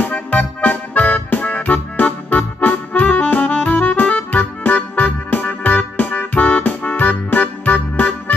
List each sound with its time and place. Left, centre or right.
0.0 s music: left